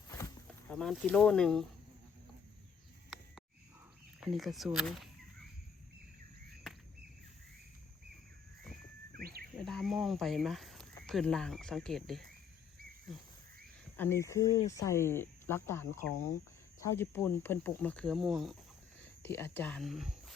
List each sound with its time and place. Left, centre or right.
0.7 s speech: centre
4.2 s speech: centre
9.1 s cricket: right
9.6 s speech: centre
13.9 s speech: centre